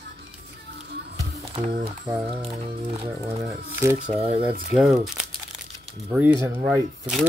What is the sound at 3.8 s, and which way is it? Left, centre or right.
Speech, centre.